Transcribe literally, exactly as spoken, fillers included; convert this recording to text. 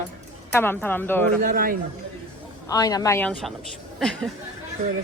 Tamam tamam doğru. Boylar aynı. Aynen, ben yanlış anlamışım. Şöyle.